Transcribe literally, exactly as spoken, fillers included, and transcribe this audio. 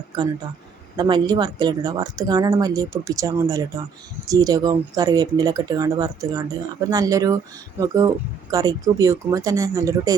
വറക്കാൻ കേട്ടോ. ഇവിടെ മല്ലി വറുക്കലുണ്ട് കേട്ടോ. വറുത്ത് കാണ്ടാണ് മല്ലി പൊടിപ്പിച്ചാൽ കൊണ്ടല്ലോ കേട്ടോ. ജീരകവും കറിവേപ്പിന്റെ ഇലയൊക്കെ ഇട്ടുകാണ്ട് വറുത്ത് കാണ്ട് അപ്പോൾ നല്ലൊരു നമുക്ക് കറിക്ക് ഉപയോഗിക്കുമ്പോൾ തന്നെ നല്ലൊരു ടേസ്റ്റ്.